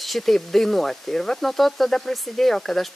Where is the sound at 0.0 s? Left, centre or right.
Centre.